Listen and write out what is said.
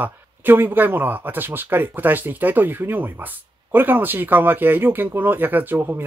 興味深いものは私もしっかり答えしていきたいというふうに思います。これからも緩和ケア医療健康の役立つ情報を皆